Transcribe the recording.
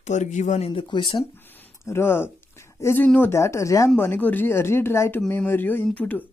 Per given in the question. Raw as you know that RAM भनेको read write memory हो, input.